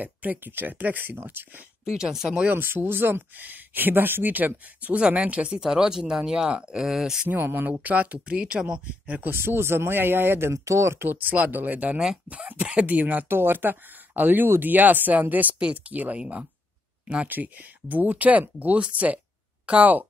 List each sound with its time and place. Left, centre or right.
0.0 s speech: right
1.9 s speech: centre
2.5 s speech: right; by 7.2 s centre
7.2 s speech: right
9.3 s speech: right
10.5 s speech: right
11.1 s speech: right